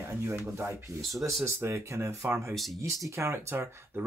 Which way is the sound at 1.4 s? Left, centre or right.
Right.